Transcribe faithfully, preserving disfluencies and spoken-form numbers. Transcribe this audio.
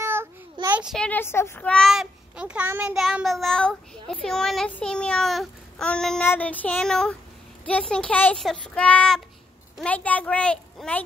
Make sure to subscribe and comment down below if you want to see me on, on another channel. Just in case, subscribe. Make that great, make.